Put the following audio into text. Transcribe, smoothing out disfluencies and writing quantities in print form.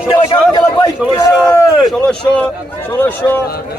1600, 1600, 1600।